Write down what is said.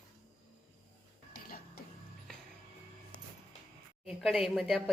लागते. कढईमध्ये आपण.